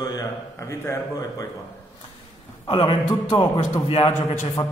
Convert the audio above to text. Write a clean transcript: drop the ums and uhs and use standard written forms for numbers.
A Viterbo e poi qua. Allora, in tutto questo viaggio che ci hai fatto